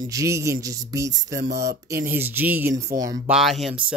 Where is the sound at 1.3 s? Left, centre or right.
Right.